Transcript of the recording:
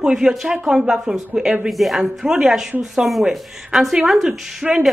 If your child comes back from school every day and throw their shoes somewhere, and so you want to train them.